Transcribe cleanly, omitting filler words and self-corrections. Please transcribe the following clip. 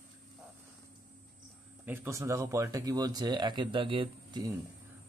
Next প্রশ্ন দেখো, পরেরটা কি বলছে, একের দাগে 3।